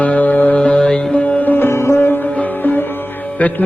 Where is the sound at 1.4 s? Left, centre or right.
Left.